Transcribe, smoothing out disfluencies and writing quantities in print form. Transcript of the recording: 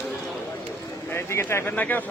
এইদিকে চাইবেন না কেউ।